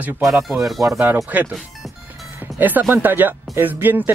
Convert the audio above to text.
Para poder guardar objetos. Esta pantalla es bien interesante.